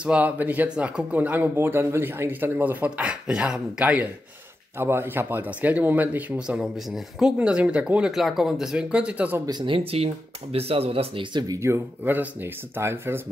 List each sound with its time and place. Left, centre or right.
0.0 s speech: centre
4.7 s speech: right
9.5 s speech: right
11.4 s speech: right
12.0 s speech: right